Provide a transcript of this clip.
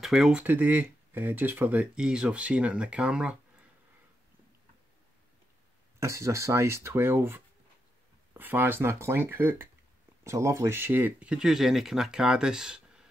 12 today, just for the ease of seeing it in the camera. This is a size 12 Fasna clink hook. It's a lovely shape. You could use any kind of caddis.